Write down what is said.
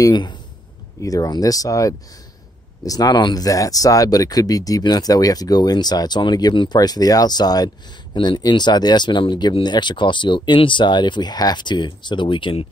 Either on this side. It's not on that side, but it could be deep enough that we have to go inside. So I'm going to give them the price for the outside, and then inside the estimate, I'm going to give them the extra cost to go inside if we have to, so that we can.